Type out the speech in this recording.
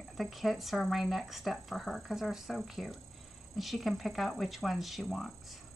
The kits are my next step for her because they're so cute. And she can pick out which ones she wants.